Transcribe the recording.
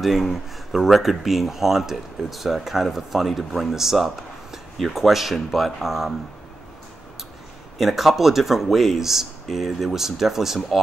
The record being haunted. It's kind of funny to bring this up, your question, but in a couple of different ways, there was definitely some.